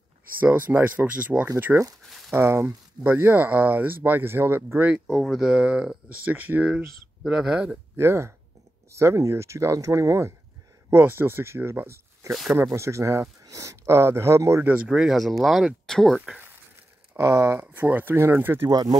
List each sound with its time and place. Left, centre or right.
0.4 s speech: right
1.6 s speech: right
4.8 s speech: centre
5.1 s speech: centre
5.4 s speech: centre
7.9 s speech: right
10.9 s speech: right
12.3 s speech: centre
12.7 s speech: right
14.9 s speech: centre
17.2 s speech: right
18.7 s speech: right